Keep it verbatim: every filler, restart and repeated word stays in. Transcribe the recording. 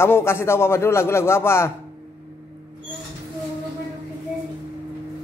Kamu kasih tahu Papa dulu lagu-lagu apa?